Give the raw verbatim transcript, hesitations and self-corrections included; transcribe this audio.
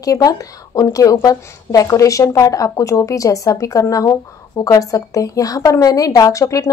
के बाद उनके ऊपर डेकोरेशन पार्ट आपको जो भी जैसा भी करना हो वो कर सकते हैं। यहाँ पर मैंने डार्क चॉकलेट।